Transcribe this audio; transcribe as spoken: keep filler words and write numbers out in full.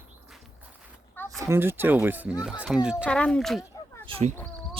삼 주째 오고 있습니다. 삼 주째. 다람쥐. 쥐?